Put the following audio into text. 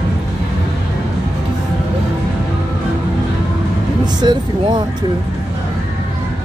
You can sit if you want to.